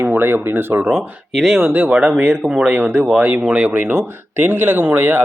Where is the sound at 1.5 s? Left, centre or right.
Right.